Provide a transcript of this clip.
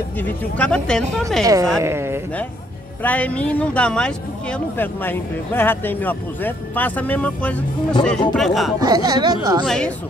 Divertir o caba tendo também, sabe? Né? Pra mim não dá mais porque eu não pego mais emprego. Eu já tenho meu aposento, faço a mesma coisa que não seja empregado. É verdade. Não é isso?